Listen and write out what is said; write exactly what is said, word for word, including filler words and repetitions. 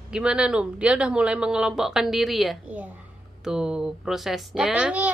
Gimana, Num? Dia udah mulai mengelompokkan diri ya? Iya. Tuh prosesnya. Tapi ini.